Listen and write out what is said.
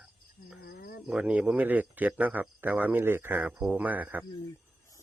งวดนี้บ่มีเลข7นะครับ แต่ว่ามีเลข5โผล่มาครับ อืม